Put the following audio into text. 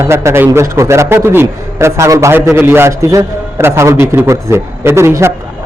লাখ টাকা ইনভেস্ট করছে। এরা প্রতিদিন এরা ছাগল বাহির থেকে নিয়ে আসতেছে, এরা ছাগল বিক্রি করতেছে। এদের হিসাব।